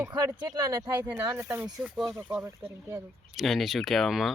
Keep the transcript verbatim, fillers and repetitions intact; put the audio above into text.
ખડ કેટલાને થાય છે ને આને તમે શું કહો છો, કોમેન્ટ કરીને કહેજો. એને શું કહેવામાં?